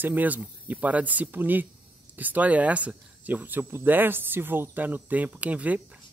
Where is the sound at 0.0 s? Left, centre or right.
Right.